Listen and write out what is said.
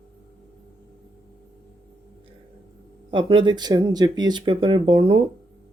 আপনারা দেখছেন যে পিএইচ পেপারের বর্ণ।